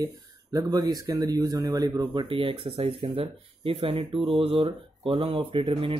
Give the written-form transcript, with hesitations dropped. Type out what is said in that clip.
लगभग इसके अंदर यूज होने वाली प्रॉपर्टी है एक्सरसाइज के अंदर। If any two rows or column of determinant।